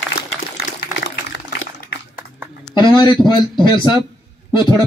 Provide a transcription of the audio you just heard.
अब हमारे तुफैल साहब वो थोड़ा।